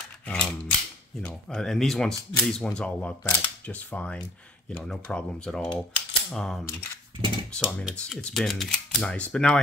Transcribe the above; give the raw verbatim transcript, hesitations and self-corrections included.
Um, you know, uh, and these ones, these ones all lock back just fine. You know, no problems at all. Um, so, I mean, it's, it's been nice, but now I